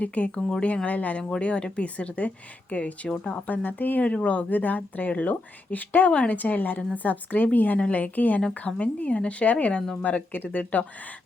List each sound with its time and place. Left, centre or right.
0.0 s speech: left
0.9 s speech: left
1.4 s speech: left
4.0 s speech: left
6.1 s speech: left
6.3 s speech: left